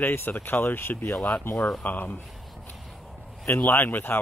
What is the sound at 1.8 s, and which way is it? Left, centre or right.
Speech, left.